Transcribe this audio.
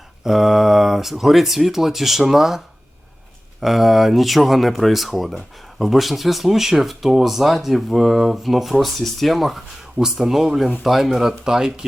Горить світло, тишина, нічого не происходит. В большинстве случаев то сзади в No Frost системах установлен таймер от Тайки.